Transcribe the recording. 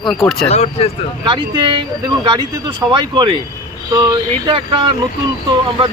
করছেন? গাড়িতে দেখুন, গাড়িতে তো সবাই করে, তো এইটা একটা নতুন, তো আমরা।